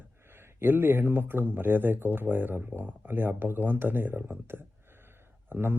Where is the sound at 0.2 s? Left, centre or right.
Right.